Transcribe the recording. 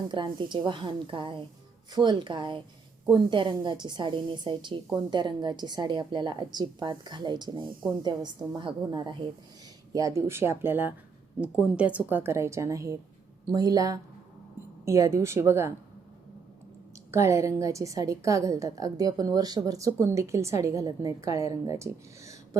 संक्रांतीचे वाहन काय, फल काय, कोणत्या रंगाची साडी नेसायची, कोणत्या रंगाची साडी आपल्याला अजिबात घालायची नाही, कोणत्या वस्तू महाग होणार आहेत, या दिवशी आपल्याला कोणत्या चुका करायच्या नाहीत. महिला या दिवशी बघा काळ्या रंगाची साडी का घालतात? अगदी आपण वर्षभर चुकून देखील साडी घालत नाहीत काळ्या रंगाची. पण.